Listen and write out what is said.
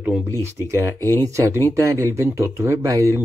Automobilistica è iniziato in Italia il 28 febbraio del